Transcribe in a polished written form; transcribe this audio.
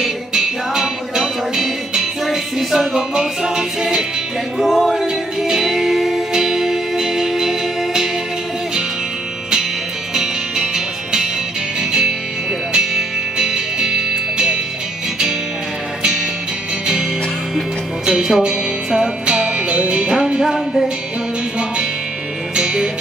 也沒有在意，即使相過無數次，仍會願意。我最初漆黑裏單單的對坐，如自己。